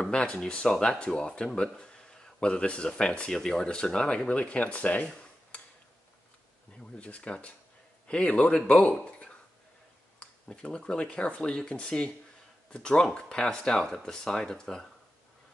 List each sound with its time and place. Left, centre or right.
0.0 s speech: centre
6.8 s speech: left
10.1 s speech: centre